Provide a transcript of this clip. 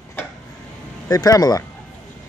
Hey, Pamela.